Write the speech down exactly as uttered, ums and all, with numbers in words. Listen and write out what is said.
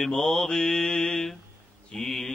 Мовив, тільки.